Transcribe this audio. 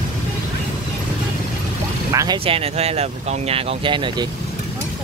Bán hết xe này thôi hay là còn nhà còn xe nữa chị?